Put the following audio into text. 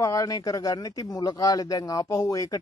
පාලනය කරගන්න. ඉතින් මුල කාලේ දැන් ආපහු ඒක.